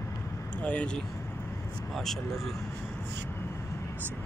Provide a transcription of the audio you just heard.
آئے ہیں جی، ماشاءاللہ جی۔